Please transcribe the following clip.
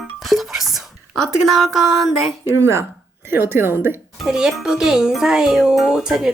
닫아버렸어. 어떻게 나올 건데? 율무야, 테리 어떻게 나온대? 테리 예쁘게 인사해요. 책.